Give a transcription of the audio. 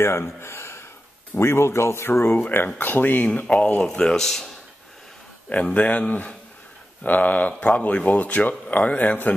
We will go through and clean all of this, and then probably both Anthony.